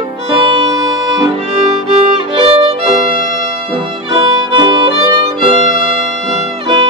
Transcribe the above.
(no speech)